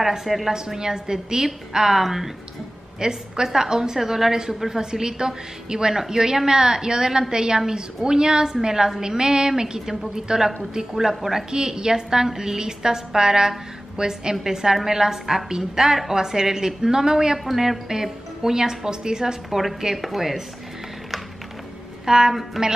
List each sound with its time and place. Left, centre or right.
0.0 s a woman's voice: centre
0.5 s a woman's voice: centre
3.0 s a woman's voice: centre
19.5 s a woman's voice: centre
22.0 s a woman's voice: centre